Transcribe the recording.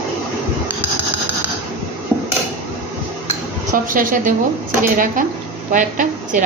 সব শেষে দেব চিড়ে রাখা কয়েকটা চেরা।